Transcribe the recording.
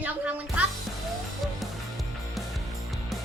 ลองทำกันครับ